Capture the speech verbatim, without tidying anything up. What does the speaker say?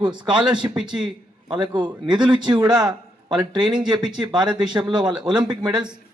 Scholarship ఇచ్చి, వాళ్ళకు నిధులు ఇచ్చి కూడా, వాళ్ళ ట్రైనింగ్ చేపించి భారతదేశంలో వాళ్ళ ఒలింపిక్ మెడల్స్.